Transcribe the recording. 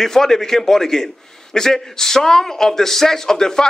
Before they became born again. You see, some of the sects of the